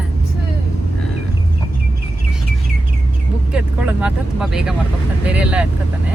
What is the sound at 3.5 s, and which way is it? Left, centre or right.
Speech, centre.